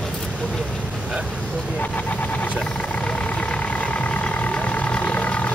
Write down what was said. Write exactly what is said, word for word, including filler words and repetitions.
Huh? Which one?